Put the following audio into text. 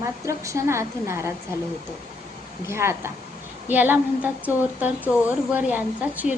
मात्र क्षणात नाराज झालं होतं. घ्या आता. याला म्हणतात चोर तर चोर, वर यांचा.